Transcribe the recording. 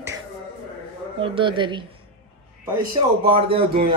और दो दरी। पैसा उपाड़ दे तू।